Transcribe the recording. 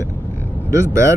This battery.